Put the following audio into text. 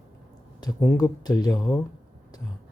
자, 공급 전력. 자,